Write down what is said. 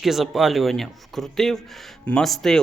Запалювання вкрутив, мастило.